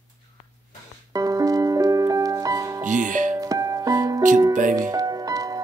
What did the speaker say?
Yeah, Killer baby.